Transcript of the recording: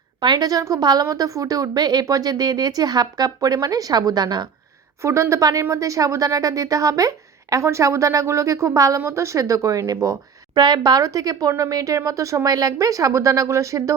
পানিটা যখন খুব ভালো মতো ফুটে উঠবে এই পর্যায়ে দিয়ে দিয়েছি হাফ কাপ পরিমাণে সাবুদানা। ফুটন্ত পানির মধ্যে সাবুদানাটা দিতে হবে। এখন সাবুদানাগুলোকে খুব ভালো মতো সেদ্ধ করে নেব। প্রায় 12 থেকে 15 মিনিটের মতো সময় লাগবে সাবুদানাগুলো সেদ্ধ।